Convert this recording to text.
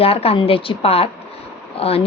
गार कांद्याची पात. आणि.